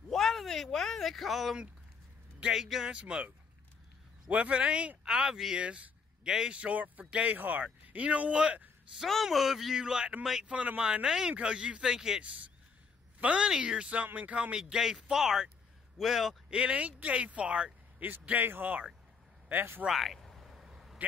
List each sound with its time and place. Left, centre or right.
0.1 s a sound: centre
2.4 s speech: centre
9.0 s speech: centre
13.2 s speech: centre
16.4 s speech: centre
19.5 s speech: right
19.9 s a sound: centre